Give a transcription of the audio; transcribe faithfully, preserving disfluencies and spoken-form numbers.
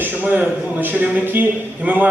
Що ми, ну, не чарівники, і ми маємо.